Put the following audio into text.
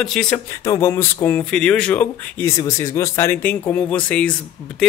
Notícia, então vamos conferir o jogo e se vocês gostarem tem como vocês